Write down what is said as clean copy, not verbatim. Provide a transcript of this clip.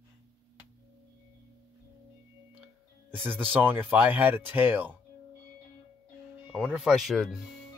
This is the song If I Had a Tail. I wonder if I should.